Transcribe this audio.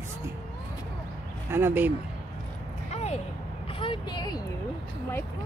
Ano, babe? Hi, how dare you? My